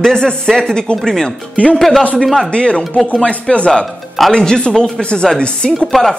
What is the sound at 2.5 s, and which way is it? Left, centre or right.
Speech, left.